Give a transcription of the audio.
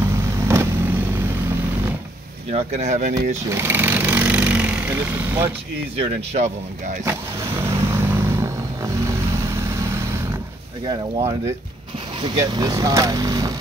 You're not going to have any issues. And this is much easier than shoveling, guys. Again, I wanted it to get this high.